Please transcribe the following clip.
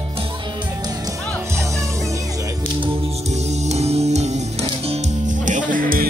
I know exactly what he's doing, helping me.